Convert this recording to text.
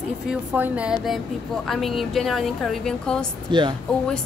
If you find that, then people, I mean, in general in Caribbean coast, always.